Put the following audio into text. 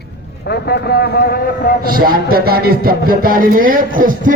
शांतता आणि स्तब्धता आलेली आहे. कुस्ती.